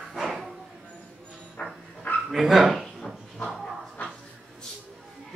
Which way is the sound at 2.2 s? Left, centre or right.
Centre.